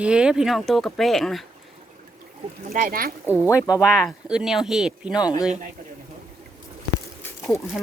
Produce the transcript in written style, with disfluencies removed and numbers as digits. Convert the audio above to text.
เฮ้พี่น้องโตกับแป้งนะ ขุบมันได้นะ โอ้ยปะว่าอื่นแนวเหตุพี่น้องเลย ขุมให้